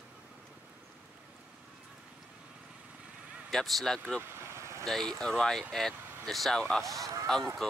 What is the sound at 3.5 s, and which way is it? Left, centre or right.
Speech, centre.